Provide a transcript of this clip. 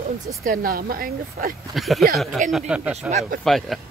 Uns ist der Name eingefallen. Wir kennen den Geschmack.